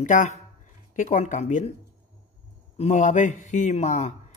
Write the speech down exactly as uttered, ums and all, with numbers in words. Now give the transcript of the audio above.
Tra cái con cảm biến em a bê khi mà.